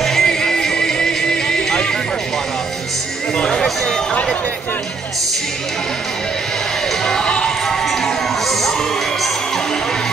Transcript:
I turned her spot off. I'll get you.